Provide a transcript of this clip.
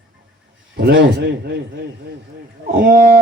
ભલે.